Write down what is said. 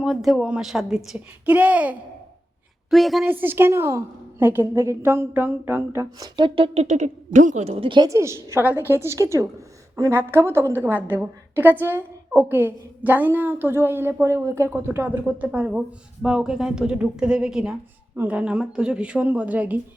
মধ্যে ও আমার সাথ দিচ্ছে। কিরে, তুই এখানে এসেছিস কেন? দেখেন দেখেন, টং টং টং টং টট টট টট টট ঢুম করে দেবো। তুই খেয়েছিস? সকাল থেকে খেয়েছিস কিছু? আমি ভাত খাবো, তখন তোকে ভাত দেবো, ঠিক আছে? ওকে, জানি না তোজো এলে পরে ওকে আর কতটা আদর করতে পারবো, বা ওকে এখানে তোজো ঢুকতে দেবে কি না, কারণ আমার তোজো ভীষণ বদরাগী।